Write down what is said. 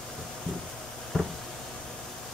(no speech)